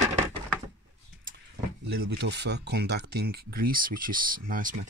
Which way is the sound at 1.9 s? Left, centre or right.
Right.